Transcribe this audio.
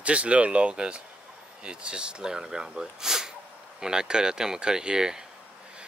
Just a little low because it's just laying on the ground, but when I cut it, I think I'm gonna cut it here.